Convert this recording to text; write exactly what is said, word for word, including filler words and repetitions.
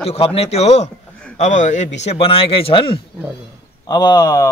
त्यो खप्ने त्यो हो। अब ए भिसे बनाएकै छन्। अब।